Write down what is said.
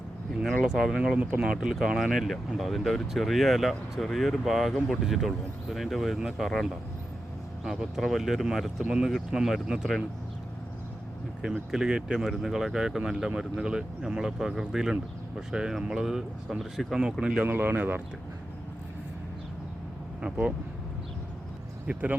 ഇങ്ങനെയുള്ള സാധനങ്ങളൊന്നും ഇപ്പോൾ നാട്ടിൽ കാണാനേ ഇല്ല. ഉണ്ടോ? അതിൻ്റെ ഒരു ചെറിയ ഇല, ചെറിയൊരു ഭാഗം പൊട്ടിച്ചിട്ടുള്ളൂ. അപ്പോൾ അതിൻ്റെ വരുന്ന കറ ഉണ്ടാവും. അപ്പോൾ ഇത്ര വലിയൊരു മരത്തുമെന്ന് കിട്ടുന്ന മരുന്ന് എത്രയാണ്? കെമിക്കൽ കയറ്റിയ മരുന്നുകളൊക്കെ നല്ല മരുന്നുകൾ നമ്മളെ പ്രകൃതിയിലുണ്ട്. പക്ഷേ നമ്മളത് സംരക്ഷിക്കാൻ നോക്കണില്ല എന്നുള്ളതാണ് യഥാർത്ഥ്യം. അപ്പോൾ ഇത്തരം.